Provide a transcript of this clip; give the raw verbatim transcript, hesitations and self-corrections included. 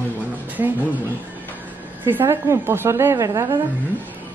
Muy bueno. Sí. Muy bueno. Sí sabe como pozole de verdad, ¿verdad? Uh-huh.